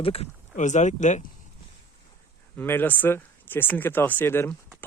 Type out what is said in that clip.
Özellikle melası kesinlikle tavsiye ederim.